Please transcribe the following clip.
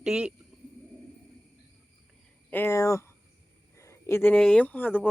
ഇതിനെയും അതുപോലെ.